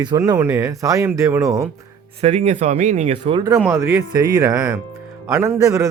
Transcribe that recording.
சொன்ன உடனே சாயம் தேவனும், சரிங்க சுவாமி, நீங்கள் சொல்கிற மாதிரியே செய்கிறேன். அனந்த விரதம்.